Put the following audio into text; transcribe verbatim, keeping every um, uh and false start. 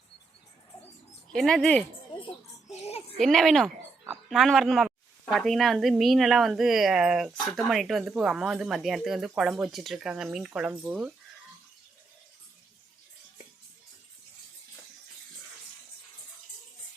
என்னது, என்ன வேணும்? நானும் வரணுமா? பார்த்தீங்கன்னா வந்து மீனெல்லாம் வந்து சுத்தம் பண்ணிட்டு வந்து இப்போ அம்மா வந்து மத்தியானத்துக்கு வந்து குழம்பு வச்சிட்ருக்காங்க, மீன் குழம்பு.